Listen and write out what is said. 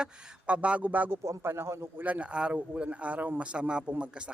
Pabago-bago po ang panahon, ulan na araw, ulan na araw, masama pong magkasakit.